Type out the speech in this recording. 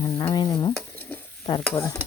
নামিয়ে নেবো। তারপর।